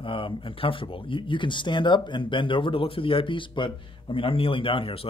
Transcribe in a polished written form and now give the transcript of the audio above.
And comfortable. You can stand up and bend over to look through the eyepiece, but I mean, I'm kneeling down here, so